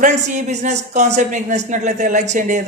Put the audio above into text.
Friends, ఈ business concept మీకు నచ్చినట్లయితే లైక్ చేయండి.